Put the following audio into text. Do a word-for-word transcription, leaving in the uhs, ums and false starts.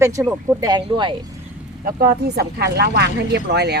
เป็นโฉนดคุดแดงด้วย แล้วก็ที่สำคัญละวางให้เรียบร้อยแล้ว